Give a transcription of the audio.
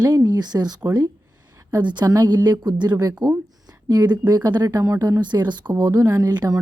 ನೀರು ಸೇರಿಸ್ಕೊಳ್ಳಿ. ಅದು ಚೆನ್ನಾಗಿ ಇಲ್ಲೇ ಕುದ್ದಿರಬೇಕು. ನೀವು ಇದಕ್ಕೆ ಬೇಕಾದರೆ ಟೊಮೊಟೊನೂ ಸೇರಿಸ್ಕೋಬೋದು. ನಾನಿಲ್ಲಿ ಟೊಮೊಟೊ.